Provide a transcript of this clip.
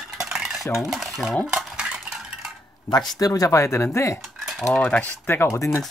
숑, 숑. 낚싯대로 잡아야 되는데, 낚싯대가 어디 있는지.